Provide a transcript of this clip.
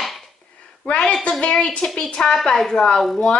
Right at the very tippy top, I draw 1.